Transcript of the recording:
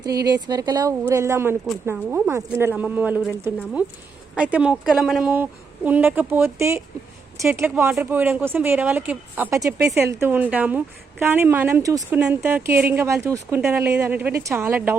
3 days వరకు అలా ఊరు వెళ్దాం అనుకుంటున్నాము. మా హస్బెండ్ వాళ్ళ అమ్మమ్మ వాళ్ళు ఊరు వెళ్తున్నాము. అయితే మొక్కలు మనము ఉండకపోతే చెట్లకు వాటర్ పోయడం కోసం వేరే వాళ్ళకి అప్పచెప్పేసి వెళ్తూ ఉంటాము. కానీ మనం చూసుకున్నంత కేరింగ్గా వాళ్ళు చూసుకుంటారా లేదా అనేటువంటి చాలా డౌట్.